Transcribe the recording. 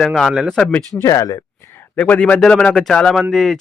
విధంగా ఆన్లైన్లో సబ్మిషన్ చేయాలి. లేకపోతే ఈ మధ్యలో మనకు చాలామంది.